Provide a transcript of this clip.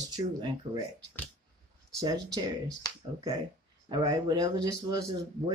True and correct. Sagittarius. Okay. All right. Whatever this was.